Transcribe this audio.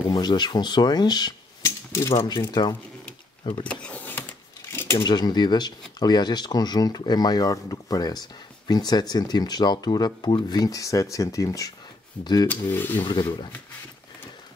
Algumas das funções e vamos então abrir. Temos as medidas. Aliás, este conjunto é maior do que parece. 27 cm de altura por 27 cm de envergadura.